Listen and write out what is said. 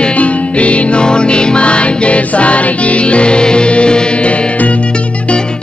Πίνουν οι μάγκες αργιλέ.